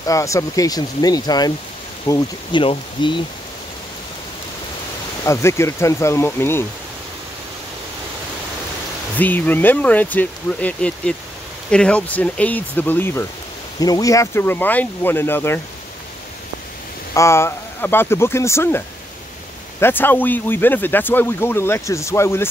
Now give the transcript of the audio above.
supplications many times, but we, you know, the dhikr tanfa al-mu'mineen. The remembrance, it helps and aids the believer. You know, we have to remind one another about the book and the Sunnah. That's how we benefit. That's why we go to lectures. That's why we listen.